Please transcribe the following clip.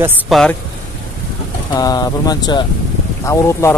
Spark bir mancha наворот lari.